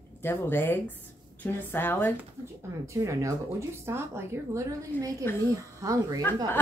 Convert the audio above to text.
Deviled eggs, tuna salad. Tuna, no, but would you stop? Like, you're literally making me hungry. I'm about